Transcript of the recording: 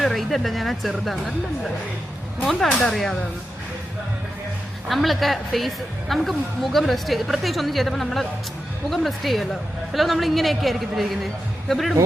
ഇതല്ല, ഞാൻ ആ ചെറുതാണ്, അല്ലല്ല, മോന്താണ്ട് അറിയാതാണ്. നമ്മളൊക്കെ ഫേസ്, നമുക്ക് മുഖം റെസ്റ്റ് ചെയ്ത്, പ്രത്യേകിച്ച് ഒന്നും ചെയ്തപ്പോൾ നമ്മൾ മുഖം റെസ്റ്റ് ചെയ്യുമല്ലോ. ചിലപ്പോൾ നമ്മൾ ഇങ്ങനെയൊക്കെ ആയിരിക്കും ഇരിക്കുന്നത്. ഗബ്രിയുടെ.